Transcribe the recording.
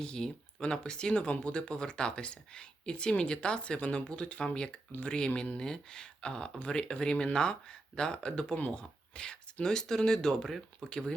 Вона постійно вам буде повертатися. І ці медитації, вони будуть вам як временна, да, допомога. З одної сторони, добре, поки ви